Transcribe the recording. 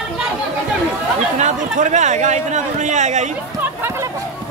इतना दूर थोड़े आएगा, इतना दूर नहीं आएगा ये।